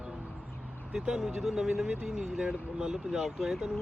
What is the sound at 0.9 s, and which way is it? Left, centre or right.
Speech, centre.